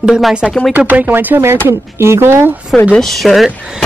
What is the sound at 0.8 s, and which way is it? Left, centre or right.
Speech, right.